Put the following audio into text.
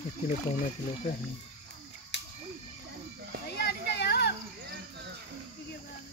1 kilo 0.75 kilo के हैं।